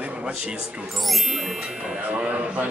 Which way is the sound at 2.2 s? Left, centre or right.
Right.